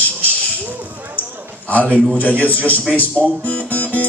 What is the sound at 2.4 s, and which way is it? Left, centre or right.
Speech, left.